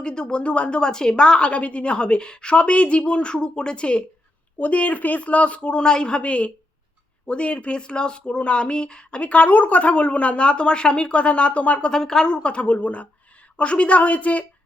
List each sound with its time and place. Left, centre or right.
0.0 s speech: centre
11.9 s speech: centre; by 14.4 s left